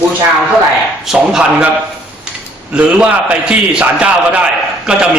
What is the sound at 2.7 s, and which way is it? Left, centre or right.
A man's voice, centre.